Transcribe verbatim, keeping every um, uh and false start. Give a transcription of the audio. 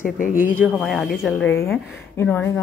थे, यही जो हमारे आगे चल रहे हैं, इन्होंने।